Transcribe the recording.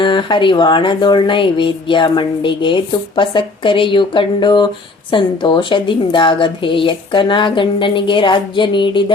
ಹರಿವಾಣದೊಳ್ ನೈವೇದ್ಯ ಮಂಡಿಗೆ ತುಪ್ಪ ಸಕ್ಕರೆಯು ಕಂಡು ಸಂತೋಷದಿಂದಾಗದೆ ಯಕ್ಕನ ಗಂಡನಿಗೆ ರಾಜ್ಯ ನೀಡಿದ.